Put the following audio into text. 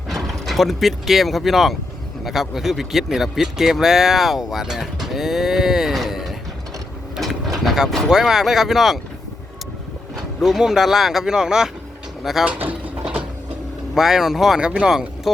คนปิดเกมครับพี่น้องนะครับ ก็คือพี่กิตนี่แหละปิดเกมแล้ววัดเนี่ยนี่ นะครับ สวยมากเลยครับพี่น้อง ดูมุมด้านล่างครับพี่น้องเนาะ นะครับ ใบนอนห้อนครับพี่น้องโท